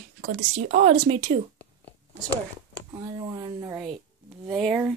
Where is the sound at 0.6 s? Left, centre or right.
Right.